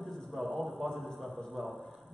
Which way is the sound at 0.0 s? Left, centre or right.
Centre.